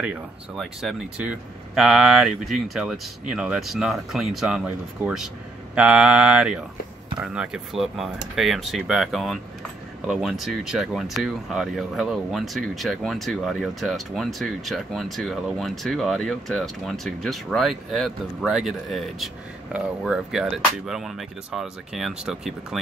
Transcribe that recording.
So like 72 audio, but you can tell it's, you know, that's not a clean sine wave, of course. Audio. All right, and I could flip my AMC back on. Hello, 1 2, check 1 2, audio. Hello, 1 2, check 1 2, audio test 1 2, check 1 2, hello, 1 2, audio test 1 2. Just right at the ragged edge where I've got it to, but I want to make it as hot as I can, still keep it clean.